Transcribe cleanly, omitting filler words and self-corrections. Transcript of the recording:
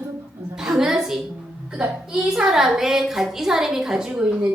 당연하지. 그러니까 이 사람이 가지고 있는.